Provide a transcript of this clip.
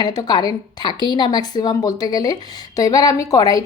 তো কারেন্ট থাকেই না ম্যাক্সিমাম বলতে গেলে। তো এবার আমি কড়াই।